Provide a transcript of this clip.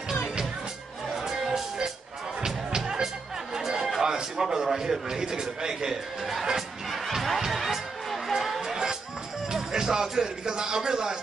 All right, see my brother right here, man. He took it to Bankhead. It's all good because I realized.